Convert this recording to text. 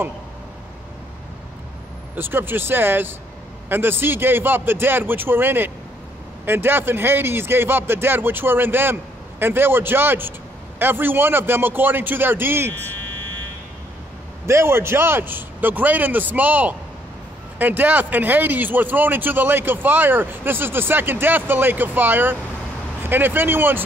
The scripture says, and the sea gave up the dead which were in it, and death and Hades gave up the dead which were in them, and they were judged, every one of them according to their deeds. They were judged, the great and the small. And death and Hades were thrown into the lake of fire. This is the second death, the lake of fire. And if anyone's